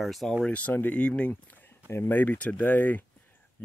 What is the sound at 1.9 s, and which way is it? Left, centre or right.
Speech, left.